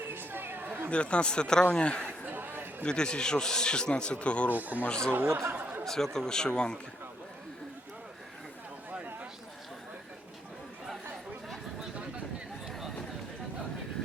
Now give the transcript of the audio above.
19 травня 2016 року. Машзавод, свято вишиванки.